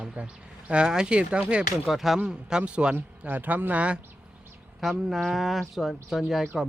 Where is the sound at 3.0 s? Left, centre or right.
Right.